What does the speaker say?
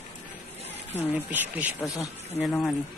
May fish-fish pa sa kanilang ano.